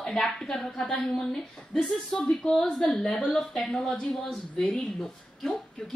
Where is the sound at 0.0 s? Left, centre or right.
Centre.